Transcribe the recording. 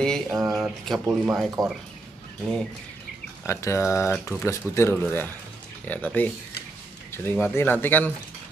35 ekor. Ini ada 12 butir lur ya. Ya, tapi dinikmati nanti kan.